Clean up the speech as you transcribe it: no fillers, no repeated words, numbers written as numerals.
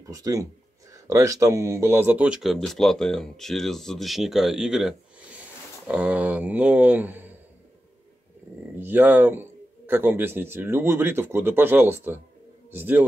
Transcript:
Пустым. Раньше там была заточка бесплатная через заточника Игоря. Но я, как вам объяснить, любую бритовку, да пожалуйста, сделай.